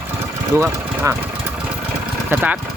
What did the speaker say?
ดูครับ สตาร์ท